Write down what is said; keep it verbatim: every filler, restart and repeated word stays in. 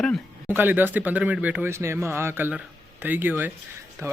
ને હું ખાલી દસથી પંદર મિનિટ બેઠો હોઈશ ને એમાં આ કલર થઈ ગયો હોય. તો.